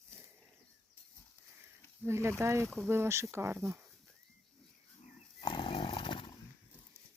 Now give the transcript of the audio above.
Виглядає кобила шикарно.